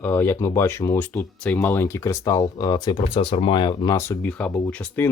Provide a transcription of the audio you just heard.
Як ми бачимо, ось тут цей маленький кристал, цей процесор має на собі хабову частину.